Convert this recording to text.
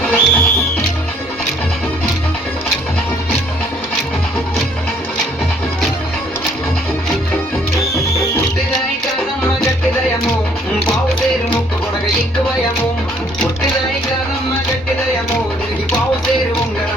పుట్టిదాయి కాదమ్మ గట్టిదయము, పావు సేరు ముక్కు పొడగ ఎక్కువయము. పుట్టిదాయి కాదమ్మ గట్టిదయము, దీనికి పావు సేరు ఉంగరం.